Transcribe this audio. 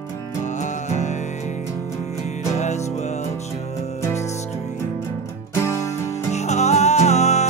Might as well just scream.